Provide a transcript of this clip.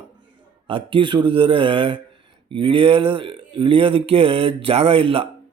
ಅಕ್ಕಿ ಸುರಿದರೆ ಇಳಿಯೋದಕ್ಕೆ ಜಾಗ ಇಲ್ಲ.